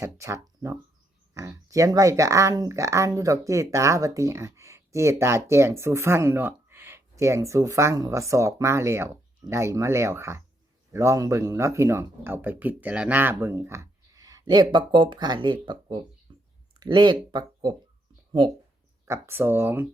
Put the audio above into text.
ชัดๆ เนาะ เขียนไว้ก็อ่านอยู่ดอกเจ๊ตาว่าติ เจ๊ตาแจ้งสู่ฟังเนาะ แจ้งสู่ฟังว่าศอกมาแล้ว ได้มาแล้วค่ะ ลองเบิ่งเนาะพี่น้อง เอาไปพิจารณาเบิ่งค่ะ เลขประกบค่ะ เลขประกบ เลขประกบ 6 กับ 2